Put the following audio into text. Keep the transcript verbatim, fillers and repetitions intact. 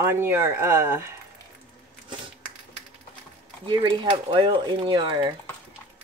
On your, uh, you already have oil in your